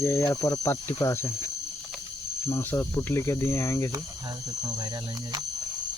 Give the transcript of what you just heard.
যে এরপর পাট টিপা আছে, মাংস পুটলিকে দিয়ে হয়ে গেছে। আর তো ভাইরাল হয়ে যাবে।